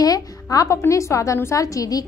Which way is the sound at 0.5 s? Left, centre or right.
Left.